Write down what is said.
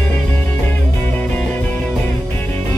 (no speech)